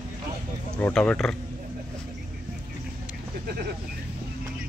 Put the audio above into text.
Rotavator.